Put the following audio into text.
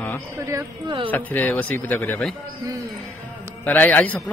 କରିବାକୁ ଆଉ। ସାଥିରେ ବସିକି ପୂଜା କରିବା ପାଇଁ। ତାହେଲେ ଆଜି ସ୍ୱପ୍ନ।